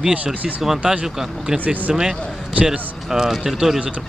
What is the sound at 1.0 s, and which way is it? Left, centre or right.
Speech, centre.